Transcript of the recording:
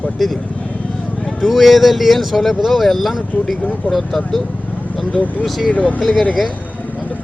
ಕೊಟ್ಟಿದ್ದೀವಿ. 2Aದಲ್ಲಿ ಏನು ಸೌಲಭ್ಯದೋ ಎಲ್ಲನೂ 2Dಗೂ ಕೊಡುವಂಥದ್ದು. ಒಂದು 2C ಒಕ್ಕಲಿಗರಿಗೆ ಒಂದು.